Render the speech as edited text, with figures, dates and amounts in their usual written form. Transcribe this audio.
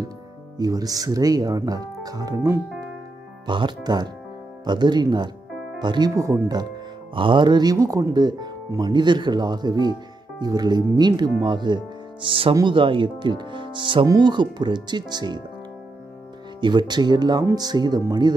இவர் சிறையானார். காரணம், பார்த்தார், பதறினார், பரிவு கொண்டார். ஆறறிவு கொண்ட மனிதர்களாகவே இவர்களை மீண்டுமாக சமுதாயத்தில் சமூக புரட்சி செய்தார். இவற்றையெல்லாம் செய்த மனிதர்.